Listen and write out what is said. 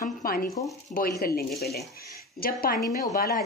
हम पानी को बॉईल कर लेंगे पहले। जब पानी में उबाल आ